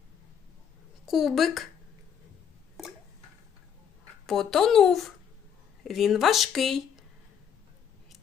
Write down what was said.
Кубик. Потонув. Він важкий.